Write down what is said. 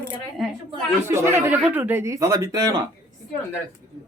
Susmita photo উঠাই this. দাদা, ভিতরে না।